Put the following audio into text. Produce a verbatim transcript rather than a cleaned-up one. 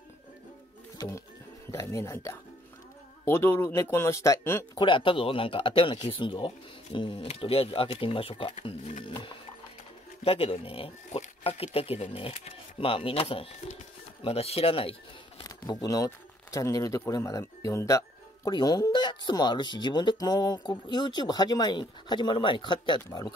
と、題名なんだ。踊る猫の死体。んこれあったぞ。なんかあったような気すんぞ。うん。とりあえず開けてみましょうか。うん。だけどね、これ開けたけどね、まあ皆さん、まだ知らない。僕のチャンネルでこれまだ読んだ。これ読んだやつもあるし、自分でもう、YouTube 始まり、始まる前に買ったやつもある。